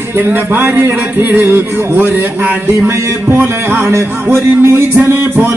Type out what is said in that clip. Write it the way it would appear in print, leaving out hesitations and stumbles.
എന്റെ ഭാര്യയുടെ കീഴിൽ ഒരു അടിമയെ പോലെയാണ്, ഒരു നീചനെ പോലെ.